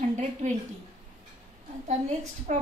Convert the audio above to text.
120. आता नेक्स्ट.